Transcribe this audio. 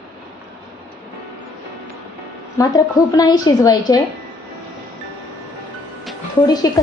मात्र खूप नाही शिजवायचे, थोडीशी.